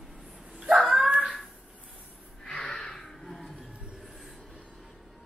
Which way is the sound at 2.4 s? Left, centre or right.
Left.